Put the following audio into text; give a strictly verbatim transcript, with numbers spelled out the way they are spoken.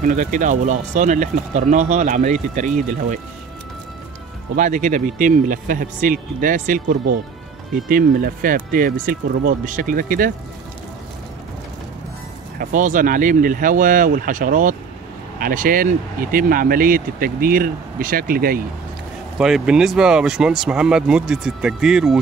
ده كده أو الأغصان اللي إحنا اخترناها لعملية الترقيد الهوائي. وبعد كده بيتم لفها بسلك، ده سلك رباط، بيتم لفها بسلك الرباط بالشكل ده كده حفاظا عليه من الهواء والحشرات علشان يتم عملية التجدير بشكل جيد. طيب بالنسبة يا باشمهندس محمد، مدة التجدير.